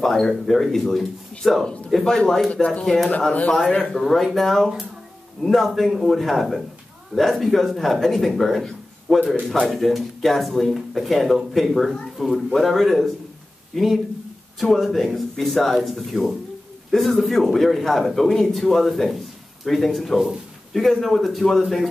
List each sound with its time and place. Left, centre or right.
0.0 s speech: centre
1.4 s a man's voice: centre
2.0 s speech: centre
3.8 s speech: centre